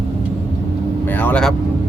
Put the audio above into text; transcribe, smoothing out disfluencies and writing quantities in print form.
ไม่เอาแล้วครับ